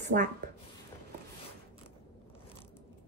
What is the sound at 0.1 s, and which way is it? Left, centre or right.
Speech, right.